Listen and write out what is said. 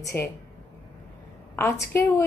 আজকের।